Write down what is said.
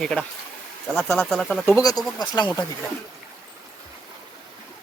खेकडा. चला चला चला चला, तो बघा, तो बघ कसला मोठा खेकडा.